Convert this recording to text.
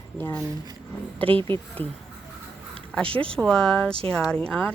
Yan. 350. As usual, si Haring Araw.